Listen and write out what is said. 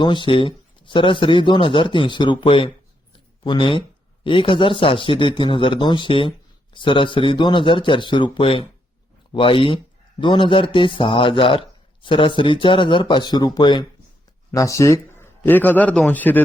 200, सरासरी 2300 रुपये. पुणे 1600 ते 3200, सरासरी 2400 रुपये. वाई 2000 ते 6000, सरासरी 4500 रुपये. नाशिक 1200 ते.